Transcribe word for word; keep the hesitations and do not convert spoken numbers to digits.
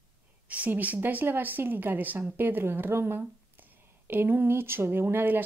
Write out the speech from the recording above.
Si visitáis la Basílica de San Pedro en Roma, en un nicho de una de las